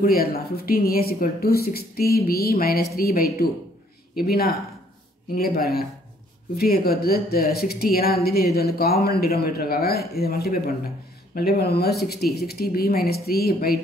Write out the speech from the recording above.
கூட எழுதலாம். 15a equal to 60b minus 3 by 2. எப்படின்னா நீங்களே பாருங்கள். 50 வந்து 60, ஏன்னா வந்து இது வந்து காமன் டினோமினேட்டருக்காக இதை மல்டிப்ளை பண்ணுறேன். மல்டிப்ளை பண்ணும்போது 60 b minus 3 by.